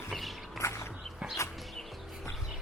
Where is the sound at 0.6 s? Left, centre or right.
Left.